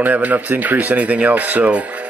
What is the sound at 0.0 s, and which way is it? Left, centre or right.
Speech, right.